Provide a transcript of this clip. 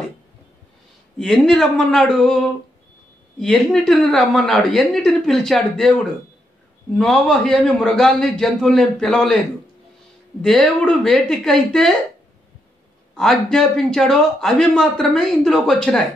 ఎన్ని రమ్మన్నాడు? ఎన్నిటిని రమ్మన్నాడు? ఎన్నిటిని పిలిచాడు దేవుడు? నోవహు ఏమి మృగాల్ని జంతువుల్ని ఏమి పిలవలేదు. దేవుడు వేటికైతే ఆజ్ఞాపించాడో అవి మాత్రమే ఇందులోకి వచ్చినాయి.